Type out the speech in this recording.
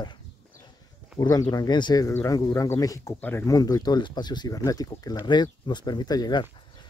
Urban Duranguense de Durango, Durango, México, para el mundo y todo el espacio cibernético que la red nos permita llegar.